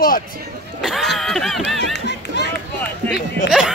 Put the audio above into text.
Butt.